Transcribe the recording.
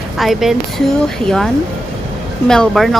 I've been to yon Melbourne.